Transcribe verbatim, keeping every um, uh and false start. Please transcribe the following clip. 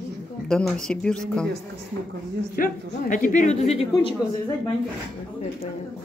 До Новосибирска. Все. А теперь вот из этих кончиков завязать бантик.